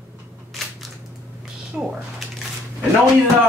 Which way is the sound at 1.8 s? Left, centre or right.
Centre.